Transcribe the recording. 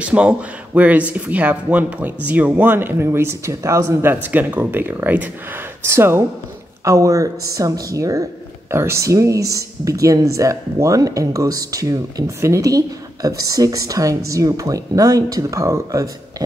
Small, whereas if we have 1.01 and we raise it to 1,000, that's going to grow bigger, right? So our sum here, our series begins at 1 and goes to infinity of 6 times 0.9 to the power of.